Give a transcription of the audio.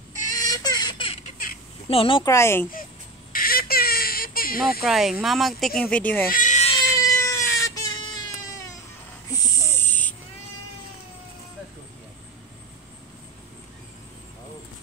No, no crying. No crying. Mama taking video here.